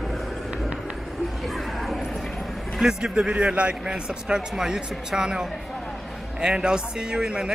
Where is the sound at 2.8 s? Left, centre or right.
Centre.